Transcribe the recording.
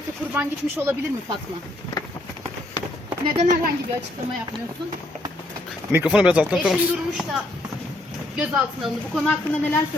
Kurban gitmiş olabilir mi Fatma? Neden herhangi bir açıklama yapmıyorsun? Mikrofonu biraz alttan tutar mısın? Eşin Durmuş da gözaltına alındı. Bu konu hakkında neler